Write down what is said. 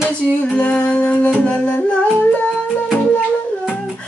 Miss you, la la la la la la la la la la la.